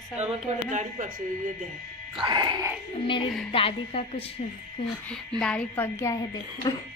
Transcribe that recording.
मेरी दादी का कुछ दाढ़ी पक गया है, देखो।